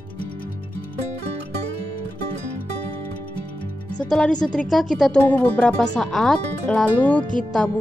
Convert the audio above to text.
Setelah disetrika, kita tunggu beberapa saat, lalu kita